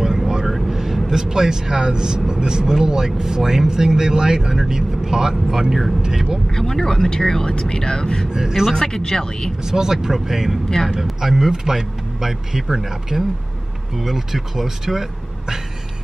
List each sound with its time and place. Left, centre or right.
0.5 s speech: centre
6.5 s speech: centre
8.3 s speech: centre
8.7 s speech: centre
9.6 s speech: centre